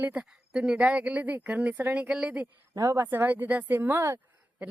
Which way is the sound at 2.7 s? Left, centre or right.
Right.